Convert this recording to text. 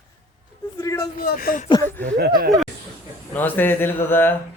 दुसरीकडे असलं आता उचललं. नमस्ते दिलीप दादा.